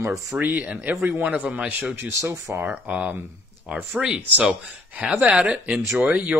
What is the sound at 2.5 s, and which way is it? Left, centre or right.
Speech, right.